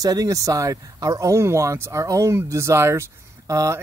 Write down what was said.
Setting aside our own wants, our own desires,